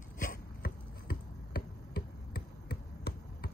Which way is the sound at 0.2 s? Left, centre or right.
Left.